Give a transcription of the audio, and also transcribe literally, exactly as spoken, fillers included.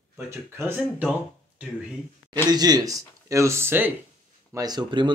But your cousin don't, do he? Ele diz: "Eu sei, mas seu primo